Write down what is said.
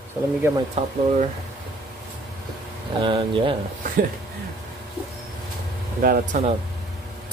So let me get my top loader, and yeah, I got a ton of